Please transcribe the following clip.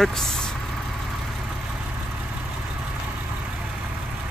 Works.